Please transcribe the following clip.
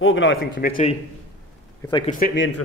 Organising committee, if they could fit me in for